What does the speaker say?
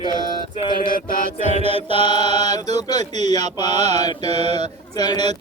चढता चढता दुखती पाठ, चढता.